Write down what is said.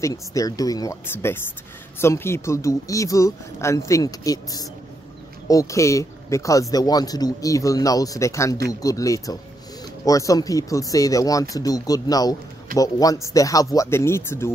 Thinks they're doing what's best. Some people do evil and think it's okay because they want to do evil now so they can do good later. Or some people say they want to do good now, but once they have what they need to do,